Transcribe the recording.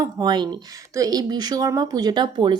হয়নি। তো এই বিশ্বকর্মা পুজোটা পড়েছে।